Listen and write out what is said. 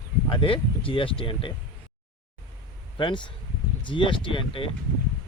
అదే జిఎస్టీ అంటే. Friends, GST అంటే